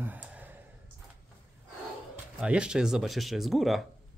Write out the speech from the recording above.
A jeszcze jest, zobacz, jeszcze jest góra.